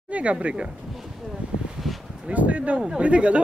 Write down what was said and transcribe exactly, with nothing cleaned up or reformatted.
Njega briga. Ali isto je da ovo. Vidi ga da.